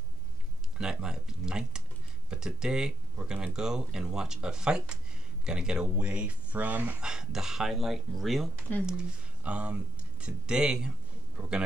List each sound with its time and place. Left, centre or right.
0.7 s speech: centre; by 7.0 s right
7.0 s speech: centre
8.8 s a man's voice: centre